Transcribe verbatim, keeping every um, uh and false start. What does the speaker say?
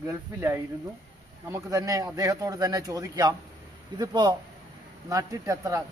ഗൾഫിലായിരുന്നു. നമുക്ക് തന്നെ അദ്ദേഹത്തോട് തന്നെ ചോദിക്കാം, ഇതിപ്പോ നട്ടിട്ടെത്ര?